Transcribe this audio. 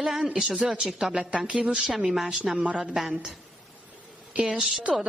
És a zöldségtablettán kívül semmi más nem marad bent. És tudod,